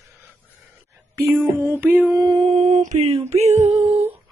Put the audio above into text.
Pew, pew, pew, pew.